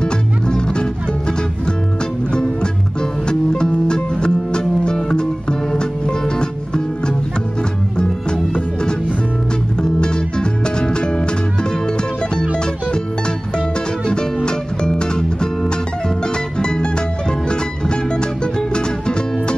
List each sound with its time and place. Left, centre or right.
0.0 s music: left
2.3 s music: left
14.0 s music: left
16.5 s music: left